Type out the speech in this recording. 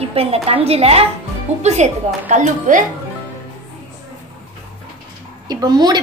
இப்போ இந்த கஞ்சியில் உப்பு சேர்த்துக்கோங்க, கல்லுப்பு. இப்போ மூடி.